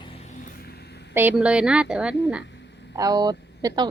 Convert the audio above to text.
เต็มเลยนะ แต่ว่านี่นะ เอาไม่ต้อง